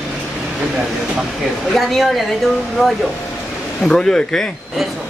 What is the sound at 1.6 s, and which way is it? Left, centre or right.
Speech, centre.